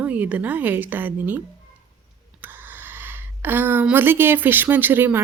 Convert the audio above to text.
ಇದನ್ನು ಹೇಳ್ತಾ ಇದ್ದೀನಿ. ಮೊದಲಿಗೆ ಫಿಶ್ ಮಂಚೂರಿ.